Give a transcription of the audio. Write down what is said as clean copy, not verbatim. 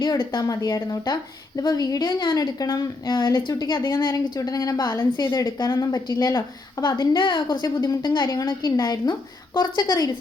എടുത്താൽ മതിയായിരുന്നു കേട്ടോ. ഇതിപ്പോൾ വീഡിയോ ഞാൻ എടുക്കണം, ലച്ചൂട്ടിക്ക് അധികം നേരം കിച്ചൂട്ടൻ ഇങ്ങനെ ബാലൻസ് ചെയ്ത് എടുക്കാനൊന്നും പറ്റില്ലല്ലോ. അപ്പോൾ അതിന്റെ കുറച്ച് ബുദ്ധിമുട്ടും കാര്യങ്ങളൊക്കെ ഉണ്ടായിരുന്നു. കുറച്ചൊക്കെ റീൽസ്.